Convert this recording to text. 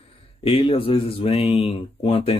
Ele às vezes vem com